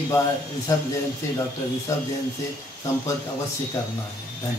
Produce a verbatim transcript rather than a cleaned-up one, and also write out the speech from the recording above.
बार ऋषभ जैन से, डॉक्टर ऋषभ जैन से संपर्क अवश्य करना है। धन्यवाद।